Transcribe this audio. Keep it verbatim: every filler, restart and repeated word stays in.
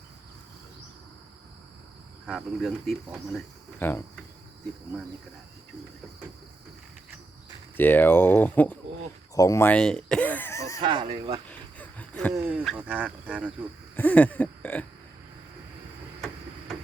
ขาบเหลืองๆติดออกมาเลย ครับ ติดออกมาในกระดาษทิชชู่เลย แจ๋ว ของใหม่ เขาท่าเลยวะเออเขาท่าเขาท่านะชู